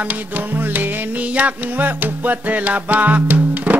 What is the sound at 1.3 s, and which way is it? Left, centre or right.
Music, right.